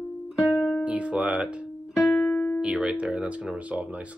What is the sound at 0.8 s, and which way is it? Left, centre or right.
Music, right.